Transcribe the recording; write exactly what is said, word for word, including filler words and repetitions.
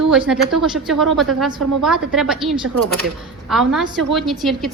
Точно, для того, щоб цього робота трансформувати, треба інших роботів. А у нас сьогодні тільки.